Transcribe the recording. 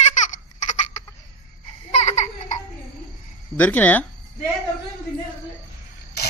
దొరికినాయా?